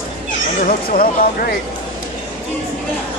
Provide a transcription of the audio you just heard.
Underhooks will help out great.